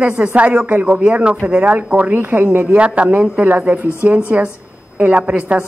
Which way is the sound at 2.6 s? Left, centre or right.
Centre.